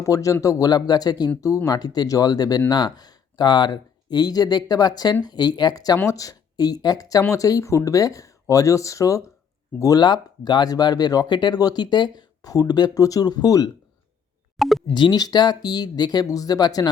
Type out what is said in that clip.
পর্যন্ত গোলাপ গাছে কিন্তু মাটিতে জল দেবেন না। আর এই যে দেখতে পাচ্ছেন এই এক চামচ, এই এক চামচেই ফুটবে অজস্র গোলাপ, গাছ বাড়বে রকেটের গতিতে, ফুটবে প্রচুর ফুল। জিনিসটা কি দেখে বুঝতে পারছেন?